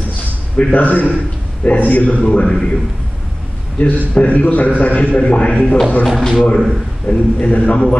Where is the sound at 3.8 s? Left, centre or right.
Left.